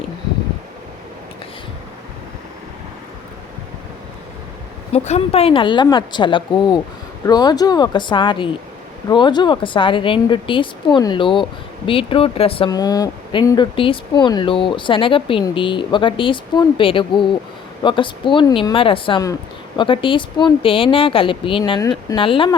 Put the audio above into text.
ముఖంపై నల్ల మచ్చలకు రోజు ఒకసారి 2 టీ స్పూన్లు బీట్రూట్ రసము, 2 టీ స్పూన్లు శనగపిండి, 1 టీ స్పూన్ పెరుగు, 1 స్పూన్ నిమ్మరసం, 1 టీ స్పూన్ తేనె కలిపి నల్ల.